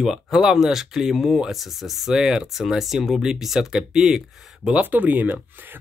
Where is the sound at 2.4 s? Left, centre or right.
Centre.